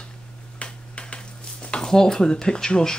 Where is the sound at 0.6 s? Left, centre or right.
Left.